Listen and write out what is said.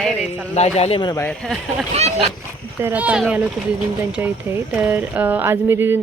दाजी आले म्हणा बाहेर. तर आता आम्ही आलो होतो दिदीन त्यांच्या इथे. तर आज मी दिदीन.